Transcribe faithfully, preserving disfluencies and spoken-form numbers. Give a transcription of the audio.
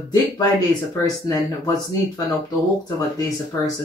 Dicht bij deze persoon en was niet van op de hoogte wat deze persoon.